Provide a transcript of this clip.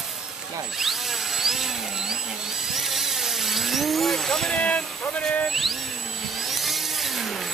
Nice. All right, coming in, coming in.